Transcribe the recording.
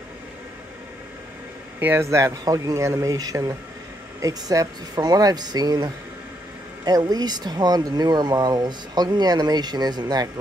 He has that hugging animation, except from what I've seen, at least on the newer models, hugging animation isn't that